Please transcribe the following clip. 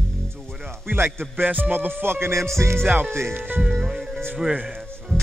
Do it up. We like the best motherfucking MCs out there. It's real.